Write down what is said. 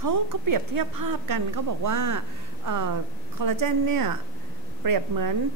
เขาเปรียบเทียบภาพกันเขาบอกว่า คอลลาเจนเนี่ย เปรียบเหมือน